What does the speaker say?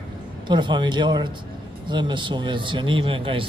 për familjarët dhe me subvencionime nga.